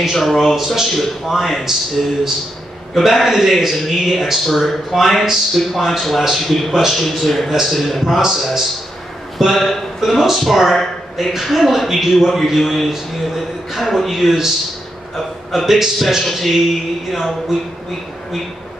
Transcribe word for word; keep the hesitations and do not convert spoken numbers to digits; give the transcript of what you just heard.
Our role, especially with clients, is, you know, back in the day as a media expert, clients, good clients will ask you good questions, they're invested in the process, but for the most part, they kind of let you do what you're doing. Is, you know, they, kind of what you do is a, a big specialty. You know, we, we, we